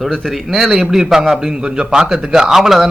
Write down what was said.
சரி, நேரில் எப்படி இருப்பாங்க அப்படின்னு கொஞ்சம் பார்க்கறதுக்கு அவ்வளோதான்.